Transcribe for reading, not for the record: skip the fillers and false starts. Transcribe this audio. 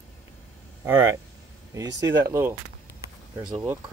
All right, you see that little, there's a little